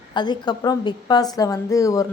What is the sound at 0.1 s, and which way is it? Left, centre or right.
A woman's voice, centre.